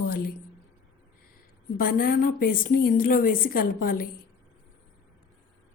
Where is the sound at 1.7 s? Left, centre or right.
Left.